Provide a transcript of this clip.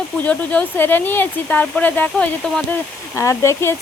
পুজো টুজোও সেরে নিয়েছি। তারপরে দেখো এই যে তোমাদের দেখিয়েছি।